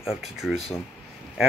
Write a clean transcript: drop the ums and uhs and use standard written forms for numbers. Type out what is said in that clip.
Up to Jerusalem.